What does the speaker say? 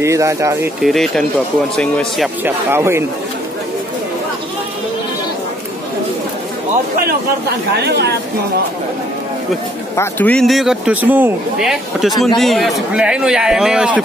Kita cari diri dan babon sing wis siap-siap kawin. Apa lho karo tanggane ngono. Pak Dwi ndi kedusmu? Piye? Kedusmu ndi? Sebelah ini ya ini. Oh, wis.